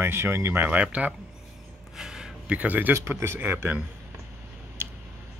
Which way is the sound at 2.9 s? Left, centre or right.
Right.